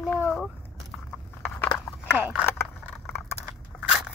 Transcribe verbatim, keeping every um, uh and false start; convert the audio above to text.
No. Okay.